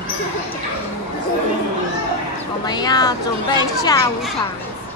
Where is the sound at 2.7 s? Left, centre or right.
Centre.